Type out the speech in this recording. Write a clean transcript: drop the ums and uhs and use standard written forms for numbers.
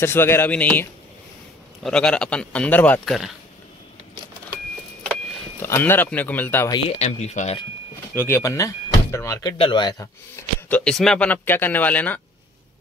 वगैरह भी नहीं है। और अगर अपन अंदर बात करें तो अंदर अपने को मिलता है भाई ये एम्पलीफायर, जो कि अपन ने आफ्टर मार्केट डलवाया था। तो इसमें अपन अब क्या करने वाले हैं ना,